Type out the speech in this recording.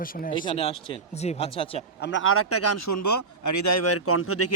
এখানে আসছেন। জি ভাই। আচ্ছা আচ্ছা, আমরা আর একটা গান শুনবো আর হৃদয় ভাইয়ের কণ্ঠ দেখি।